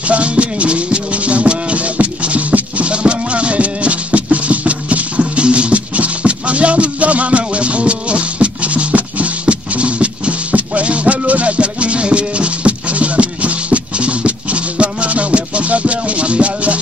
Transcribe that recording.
Sandi na mwale. Karma mame. Mam ya zamana we ko. Wen kalo na jalgine. Zamana we ko ka te.